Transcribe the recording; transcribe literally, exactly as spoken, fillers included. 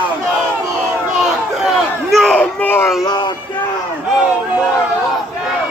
No more lockdown! No more lockdown! No more lockdown!